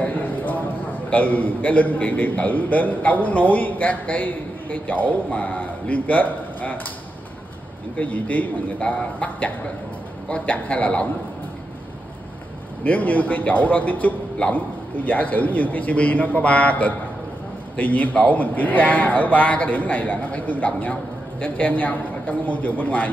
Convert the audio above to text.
Từ cái linh kiện điện tử đến đấu nối các cái chỗ mà liên kết, những cái vị trí mà người ta bắt chặt đó, có chặt hay là lỏng. Nếu như cái chỗ đó tiếp xúc lỏng, tôi giả sử như cái CB nó có 3 cực thì nhiệt độ mình kiểm tra ở ba cái điểm này là nó phải tương đồng nhau, xem nhau ở trong cái môi trường bên ngoài.